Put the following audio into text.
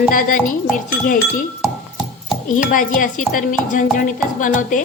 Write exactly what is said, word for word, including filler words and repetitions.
अंदाजाने मिरची घ्यायची. ही भाजी अशी तर मी झणझणीतच बनवते.